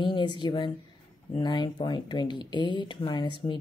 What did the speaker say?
Mean is given 9.28 minus median.